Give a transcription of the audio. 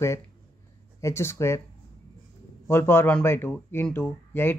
Square h square whole power 1 by 2 into 8.